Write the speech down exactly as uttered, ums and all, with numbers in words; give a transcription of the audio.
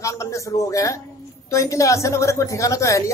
मकान बनने शुरू हो गए हैं, तो इनके लिए आशियाना वगैरह कोई ठिकाना तो है नहीं।